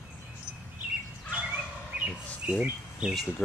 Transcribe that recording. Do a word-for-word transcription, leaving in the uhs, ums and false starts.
Looks good. Here's the